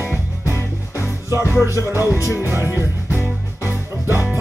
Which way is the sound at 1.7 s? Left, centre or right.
Left.